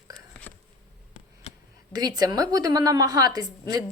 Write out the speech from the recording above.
Дивіться, ми будемо намагатись не